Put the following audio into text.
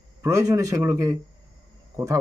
প্রয়োজনে সেগুলোকে কোথাও।